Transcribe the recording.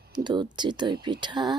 দুধ চিতই পিঠা।